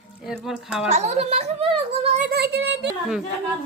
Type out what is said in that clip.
এরপর খাবার।